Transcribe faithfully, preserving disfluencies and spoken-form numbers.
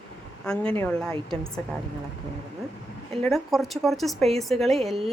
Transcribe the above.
അങ്ങനെയുള്ള ഐറ്റംസ് കാര്യങ്ങളൊക്കെയായിരുന്നു. എല്ലായിടവും കുറച്ച് കുറച്ച് സ്പേസുകൾ.